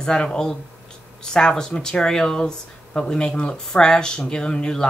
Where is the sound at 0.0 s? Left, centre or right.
Centre.